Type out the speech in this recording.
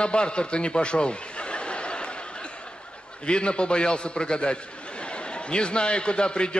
На бартер-то не пошел? Видно, побоялся прогадать. Не знаю, куда придет.